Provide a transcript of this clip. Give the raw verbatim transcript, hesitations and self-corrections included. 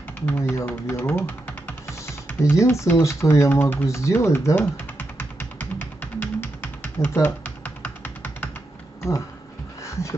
Но я уберу. Единственное, что я могу сделать, да, это... А,